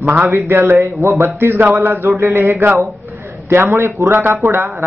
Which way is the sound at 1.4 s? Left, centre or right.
Right.